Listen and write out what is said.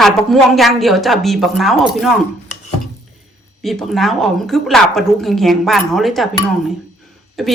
ขาดบักม่วงอย่างเดียวจ้ะ บีบบักนาวเอาพี่น้อง บีบบักนาวเอา มันคือลาบปลาดุกแห้งๆ บ้านเฮาเลยจ้ะพี่น้องนี่